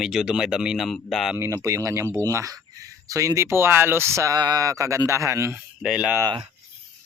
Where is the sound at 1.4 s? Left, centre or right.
Right.